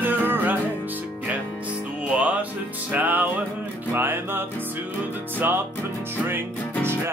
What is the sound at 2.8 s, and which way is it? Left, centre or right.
Music, right.